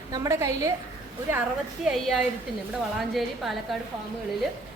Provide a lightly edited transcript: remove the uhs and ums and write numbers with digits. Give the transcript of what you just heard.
നമ്മുടെ കയ്യിൽ ഒരു 65,000-ന് നമ്മുടെ വളാഞ്ചേരി പാലക്കാട് ഫാമുകളിൽ.